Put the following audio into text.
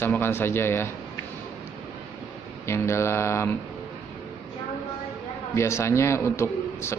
Samakan saja ya. Yang dalam biasanya untuk.